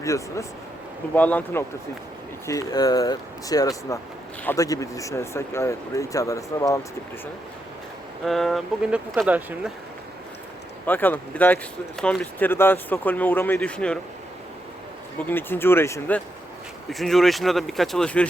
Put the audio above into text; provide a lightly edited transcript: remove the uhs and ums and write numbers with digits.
Biliyorsunuz. Bu bağlantı noktası iki şey arasında, ada gibi düşünürsek, evet, buraya iki ada arasında bağlantı gibi düşünün. Bugünlük bu kadar şimdi. Bakalım, bir dahaki son bir kere daha Stockholm'e uğramayı düşünüyorum. Bugün ikinci uğrayışımda. Üçüncü uğrayışımda da birkaç alışveriş